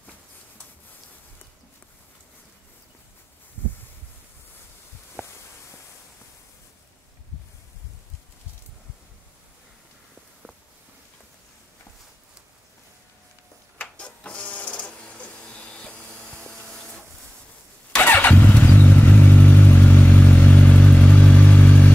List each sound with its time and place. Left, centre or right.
13.7 s printer: centre
17.9 s vehicle: left